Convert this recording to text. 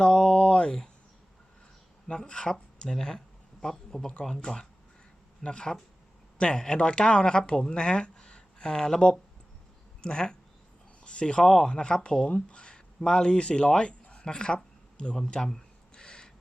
Android นะครับเนี่ยนะฮะปั๊บอุปกรณ์ก่อน นะครับ เนี่ย Android 9 นะครับผมนะฮะ ระบบ นะฮะ4 core นะครับผม Mali 400 นะครับหน่วยความจำ